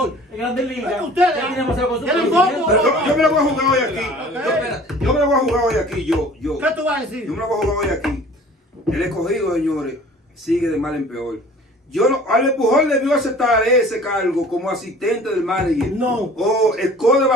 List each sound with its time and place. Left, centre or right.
1.1 s a man's voice: centre